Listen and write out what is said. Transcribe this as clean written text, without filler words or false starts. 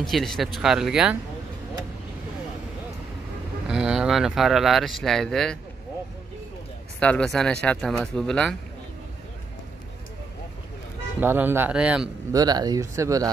Yil ishlab chiqarilgan. Mana faralari ishlaydi. Stalbasana shart emas bu bilan. Balonlari ham bo'ladi, yursa bo'ladi.